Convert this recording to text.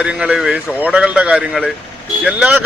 കാര്യങ്ങൾ, വേസ്റ്റ് ഓടകളുടെ കാര്യങ്ങൾ, എല്ലാ.